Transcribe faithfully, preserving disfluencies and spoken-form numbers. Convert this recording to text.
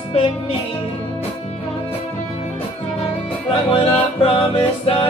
Respect me. Like when I promised I.